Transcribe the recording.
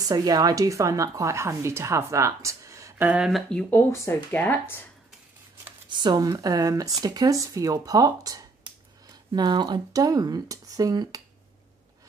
So yeah, I do find that quite handy to have that. You also get some stickers for your pot. Now, I don't think...